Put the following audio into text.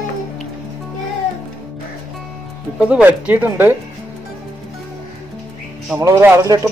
ഇപ്പം ഇത് വറ്റിയിട്ടുണ്ട്. നമ്മളൊരു 1/2 ലിറ്റർ.